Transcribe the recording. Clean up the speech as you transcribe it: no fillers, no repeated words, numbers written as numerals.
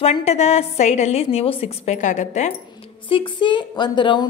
ಸೊಂಟದ ಸೈಡಲ್ಲಿ ನೀವು ಸಿಕ್ಸ್ಬೇಕಾಗತ್ತೆ. ಸಿಕ್ಸಿ ಒಂದು ರೌಂಡ್.